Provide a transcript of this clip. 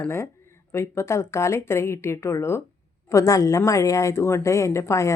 അപ്പോൾ ഇപ്പോൾ തൽക്കാലം ഇത്രയേ കിട്ടിയിട്ടുള്ളൂ. ഇപ്പോൾ നല്ല മഴയായതുകൊണ്ട് എന്റെ പയർ.